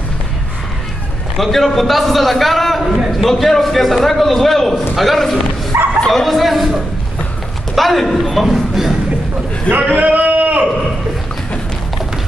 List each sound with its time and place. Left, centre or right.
1.3 s a man's voice: centre
5.7 s speech: right
6.2 s a man's voice: centre
9.9 s a sound: right